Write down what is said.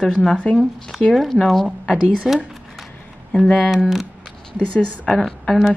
There's nothing here, no adhesive. And then this is, I don't know if